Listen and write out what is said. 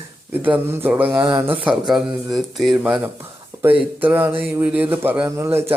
വിതരണം തുടങ്ങാനാണ് സർക്കാരിന്റെ തീരുമാനം. അപ്പോൾ ഇത്രയാണ് ഈ വീഡിയോയിൽ പറയാനുള്ള.